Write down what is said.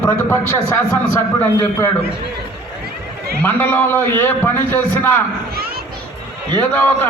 ప్రతిపక్ష శాసనసభ్యుడు అని చెప్పాడు. మండలంలో ఏ పని చేసినా ఏదో ఒక